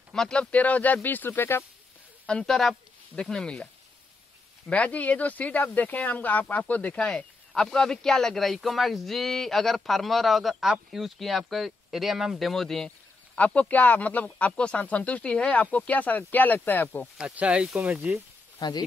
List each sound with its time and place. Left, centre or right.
0.1 s speech: centre; by 1.6 s left
2.4 s speech: centre
4.6 s speech: left
7.0 s speech: centre
13.4 s speech: left
17.4 s speech: centre